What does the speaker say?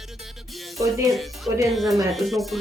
Один замет, одну.